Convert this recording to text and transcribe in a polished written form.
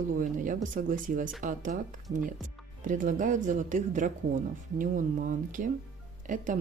Хэллоуина, я бы согласилась, а так нет. Предлагают золотых драконов, Неон Манки. Это